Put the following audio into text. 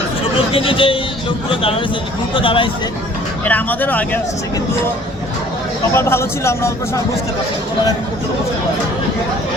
সবুজ গেঞ্জি যে লোকগুলো দাঁড়াইছে, গ্রুপটা দাঁড়াইছে, এরা আমাদেরও আগে আসছে, কিন্তু কপাল ভালো ছিল, আমরা অল্প সময় বুঝতে পারছি, ওনারা এখন পর্যন্ত বুঝতে পারছি।